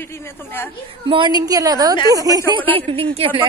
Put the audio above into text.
में तो मैं मॉर्निंग की अलग होती है, इवनिंग की अलग।